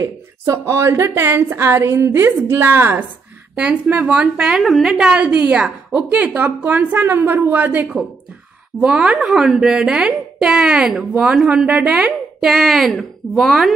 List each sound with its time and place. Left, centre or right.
0.0 s a woman's voice: right
3.5 s a woman's voice: centre
11.6 s a woman's voice: centre
12.4 s a woman's voice: centre